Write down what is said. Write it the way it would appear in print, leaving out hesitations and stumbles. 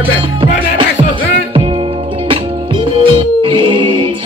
Back. Run that back, so.